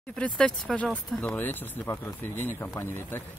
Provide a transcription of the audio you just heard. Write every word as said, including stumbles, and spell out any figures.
Представьтесь, пожалуйста. Добрый вечер, Слепокров Евгений, компания «Вейтек».